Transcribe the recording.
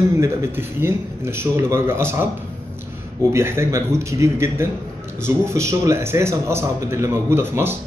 نبقى متفقين ان الشغل بره أصعب وبيحتاج مجهود كبير جدا، ظروف الشغل أساسا أصعب من اللي موجودة في مصر.